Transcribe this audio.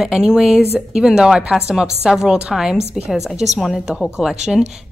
Anyways, even though I passed them up several times because I just wanted the whole collection.